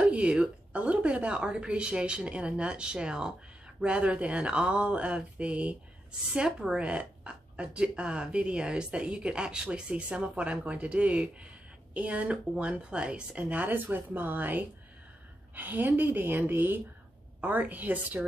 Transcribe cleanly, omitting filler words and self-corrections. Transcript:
You a little bit about art appreciation in a nutshell, rather than all of the separate videos, that you could actually see some of what I'm going to do in one place. And that is with my handy dandy art history.